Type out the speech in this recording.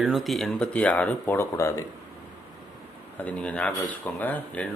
786 போடக்கூடாது. அது நீங்கள் ஞாபகம் வச்சுக்கோங்க.